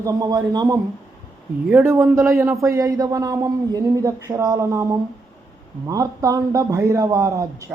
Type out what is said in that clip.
అమ్మవారి నామం 785వ నామం, 8 అక్షరాల నామం మార్తాండ భైరవారాధ్య.